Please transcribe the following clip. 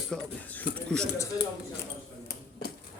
Abi şu kuş.